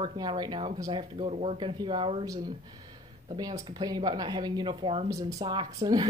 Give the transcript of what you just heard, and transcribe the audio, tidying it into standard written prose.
Working on right now because I have to go to work in a few hours, and the band's complaining about not having uniforms and socks and